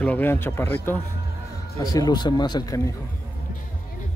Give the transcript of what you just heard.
Lo vean chaparrito, así luce más el canijo.